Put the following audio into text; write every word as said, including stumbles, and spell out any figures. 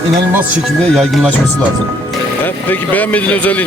İnanılmaz şekilde yaygınlaşması lazım. He, peki beğenmediğin özelliği